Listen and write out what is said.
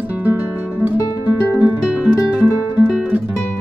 (no speech)